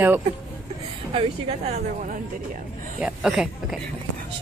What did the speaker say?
Nope. I wish you got that other one on video. Yeah, okay.